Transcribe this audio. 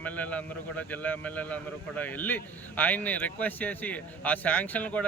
ఎమ్మెల్యేలు అందరూ కూడా, జిల్లా ఎమ్మెల్యేలు అందరూ కూడా వెళ్ళి ఆయన్ని రిక్వెస్ట్ చేసి ఆ శాంక్షన్లు కూడా.